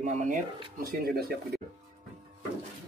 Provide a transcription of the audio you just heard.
5 menit mesin sudah siap.